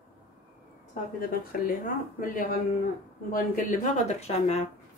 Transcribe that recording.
صافي دابا نخليها، ملي غنبغي نقلبها غادي نرجع معاكم.